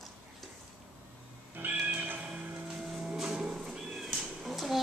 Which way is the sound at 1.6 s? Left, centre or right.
Right.